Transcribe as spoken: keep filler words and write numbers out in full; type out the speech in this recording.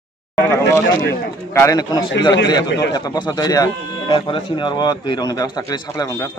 Current কোনো সুবিধা করে এত এত বছর ধরে, এরপরে সিনিয়র দুই রঙের ব্যবস্থা করে, সাপ্লাই ব্যবস্থা।